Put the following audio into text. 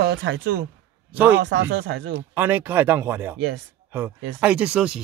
踩住，所以刹车踩住，按呢较会当发了。 Yes。好，啊，伊这锁匙。